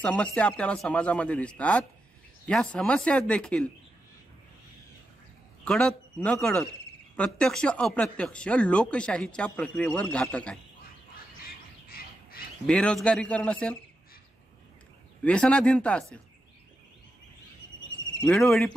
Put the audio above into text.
समस्या आपल्याला समाजामध्ये दिसतात, या समस्या देखील कळत न कळत प्रत्यक्ष अप्रत्यक्ष लोकशाहीच्या प्रक्रियेवर घातक आहे. बेरोजगारीकरण असेल, व्यसनाधीनता असेल, वेळोवेळी.